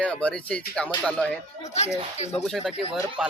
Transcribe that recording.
बरीचशी इथे कामं चालू आहेत. ते तुम्ही बघू शकता की वर पाल.